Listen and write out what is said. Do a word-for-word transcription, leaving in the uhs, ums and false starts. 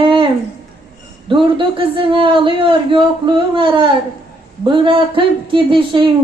Durdu kızın ağlıyor, yokluğun arar. Bırakıp gidişin.